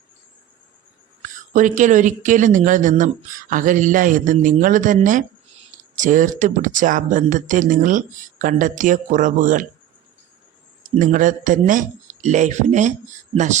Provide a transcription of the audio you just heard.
ഒരിക്കലും ഒരിക്കലും നിങ്ങളിൽ നിന്നും അകലില്ല എന്ന് നിങ്ങൾ തന്നെ ചേർത്ത് പിടിച്ച ആ ബന്ധത്തിൽ നിങ്ങൾ കണ്ടെത്തിയ കുറവുകൾ നിങ്ങളുടെ തന്നെ ലൈഫിനെ.